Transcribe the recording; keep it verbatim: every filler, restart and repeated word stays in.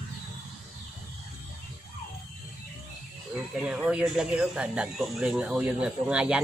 Kanya uyod lagi o ka dagko green nga uyod nga tungayan.